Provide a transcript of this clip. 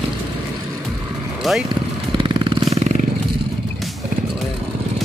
Right. So, ayan.